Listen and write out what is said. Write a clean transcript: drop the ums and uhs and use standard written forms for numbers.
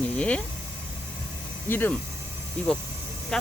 이름 이거.